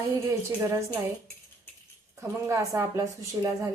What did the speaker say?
काही घ्यायची गरज नाही. खमंग असा आपला सुशिला झाला.